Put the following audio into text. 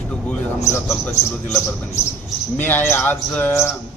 गोवी धामणगाव, तालुका सिल्लोड, जिल्हा परभणी. मी आहे आज.